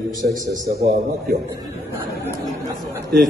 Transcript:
Yüksek sesle bağırmak yok.